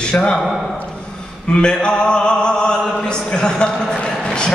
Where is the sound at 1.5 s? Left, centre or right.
Centre.